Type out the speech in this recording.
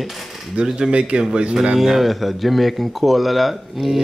Do the Jamaican voice for that. Yeah, it's a Jamaican cola that.